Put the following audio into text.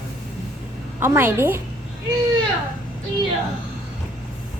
เอาใหม่ดิ